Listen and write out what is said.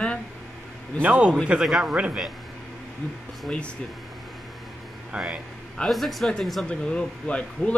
that? No, because I got rid of it. You placed it. Alright. I was expecting something a little, like, cooler.